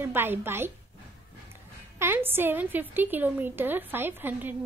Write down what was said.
By bike and 750 km 500.